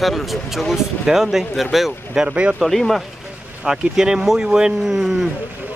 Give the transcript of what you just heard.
Carlos, mucho gusto. ¿De dónde? De Herveo. De Herveo, Tolima. Aquí tienen muy buen